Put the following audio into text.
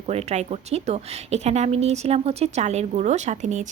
করে ট্রাই করছি। তো এখানে আমি নিয়েছিলাম হচ্ছে চালের গুঁড়ো, সাথে নিয়েছি।